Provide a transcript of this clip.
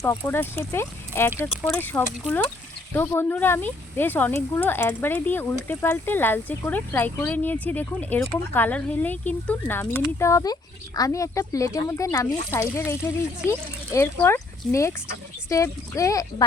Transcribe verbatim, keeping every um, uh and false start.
পকোড়ার শেপে এক এক করে সবগুলো। তো বন্ধুরা, আমি বেশ অনেকগুলো একবারে দিয়ে উল্টে পাল্টে লালচে করে ফ্রাই করে নিয়েছি। দেখুন, এরকম কালার হলেই কিন্তু নামিয়ে নিতে হবে। আমি একটা প্লেটের মধ্যে নামিয়ে সাইডে রেখে দিচ্ছি। এরপর নেক্সট স্টেপে।